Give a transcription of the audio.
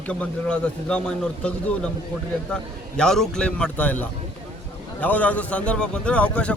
ಮುಖ್ಯಮಂತ್ರಿಗಳಾದ ಸಿದ್ದರಾಮಯ್ಯನವ್ರು ತೆಗೆದು ನಮ್ಗೆ ಕೊಟ್ರಿ ಅಂತ ಯಾರೂ ಕ್ಲೇಮ್ ಮಾಡ್ತಾ ಇಲ್ಲ. ಯಾವುದಾದ್ರೂ ಸಂದರ್ಭ ಬಂದರೆ ಅವಕಾಶ.